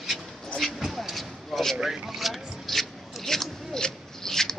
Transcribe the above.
How you doing? All right. So this is it.